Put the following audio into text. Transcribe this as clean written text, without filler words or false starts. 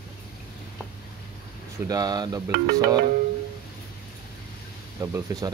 Sudah double visor. Double visor.